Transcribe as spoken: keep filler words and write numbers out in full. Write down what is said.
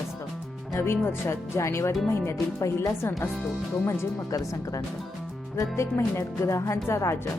असतं. नवीन वर्षात जानेवारी महिन्यातील पहिला सण असतो तो म्हणजे मकर संक्रांत. प्रत्येक महिन्यात ग्रहांचा राजा.